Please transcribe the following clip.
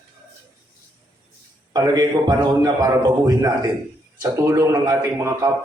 Palagay ko panahon na para baguhin natin sa tulong ng ating mga kapwa.